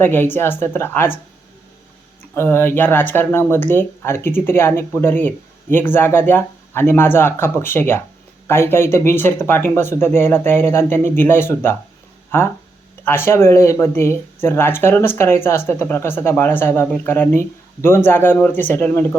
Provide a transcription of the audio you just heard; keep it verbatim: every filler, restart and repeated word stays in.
घ्यायचे असतं तर आज या राजकारणामधले कितीतरी अनेक पुढारी आहेत. एक जागा द्या आणि माझा अख्खा पक्ष घ्या. काही काही तर बिनशर्त पाठिंबासुद्धा द्यायला तयार आहेत आणि त्यांनी दिला आहे सुद्धा. हा, अशा वेळेमध्ये जर राजकारणच करायचं असतं तर प्रकाशदादा बाळासाहेब आंबेडकरांनी दोन जागांवरती सेटलमेंट.